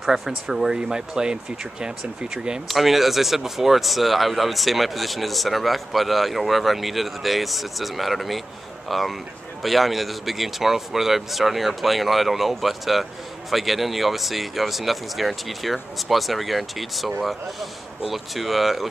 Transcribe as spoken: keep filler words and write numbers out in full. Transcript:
Preference for where you might play in future camps and future games? I mean, as I said before, it's uh, I would I would say my position is a center back, but uh, you know, wherever I'm needed at the day, it's, it doesn't matter to me. Um, but yeah, I mean, there's a big game tomorrow. Whether I'm starting or playing or not, I don't know. But uh, if I get in, you obviously, you obviously nothing's guaranteed here. The spot's never guaranteed. So uh, we'll look to uh, look.